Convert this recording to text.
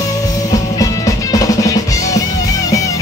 (no speech)